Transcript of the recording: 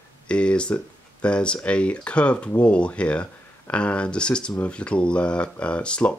is that there's a curved wall here and a system of little slots.